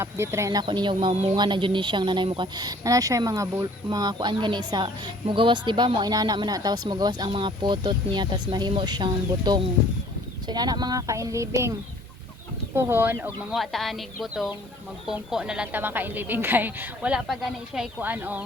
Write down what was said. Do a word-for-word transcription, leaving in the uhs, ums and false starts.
Update rin ako ninyo mamunga na jud ni siyang nanay mo nana siya mga bul- mga kuan gani sa mugawas, di ba mo inana man na, tapos mugawas ang mga putot niya, tapos mahimo siyang butong. So inana mga kainlibing, puhon og manguha ta anig butong, magpungko na lang ta mga kainlibing kay wala pa gani siya kuan oh.